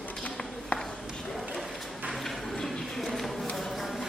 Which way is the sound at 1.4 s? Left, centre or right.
Centre.